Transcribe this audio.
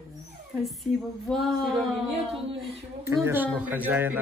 Спасибо. Вау. Сереги нету, ну ничего. Конечно, Ну да. хазяїна.